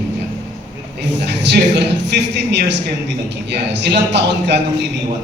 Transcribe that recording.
Ayun lang. Share ko lang. 15 years kayong hindi nagkita. Yes. Ilang taon ka nung iniwan?